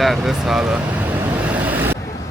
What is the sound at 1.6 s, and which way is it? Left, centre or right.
Vehicle, right.